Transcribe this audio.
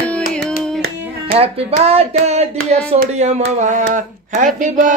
Happy birthday dear sodium. Happy.